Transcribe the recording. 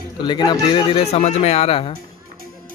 तो लेकिन अब धीरे धीरे समझ में आ रहा है।